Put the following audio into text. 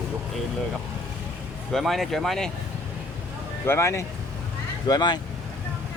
ยกเองเลยครับ สวยไหมเนี่ยสวยไหมเนี่ย สวยไหมเนี่ย สวยไหม